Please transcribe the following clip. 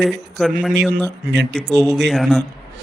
കൺമണിയൊന്ന് ഞെട്ടിപ്പോവുകയാണ്.